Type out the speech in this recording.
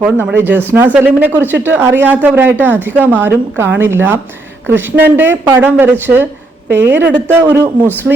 അപ്പോൾ നമ്മുടെ ജസ്ന സലീമിനെ കുറിച്ചിട്ട് അറിയാത്തവരായിട്ട് അധികം ആരും കാണില്ല. കൃഷ്ണന്റെ പടം വരച്ച് പേരെടുത്ത ഒരു മുസ്ലിം